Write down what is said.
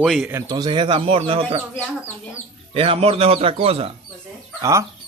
Uy, entonces es amor, no es otra. Confianza también. Es amor, no es otra cosa. Pues sí. ¿Ah?